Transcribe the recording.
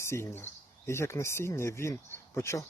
Насіння. І як насіння він почав.